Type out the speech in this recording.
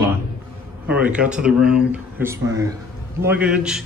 On. All right, got to the room. Here's my luggage.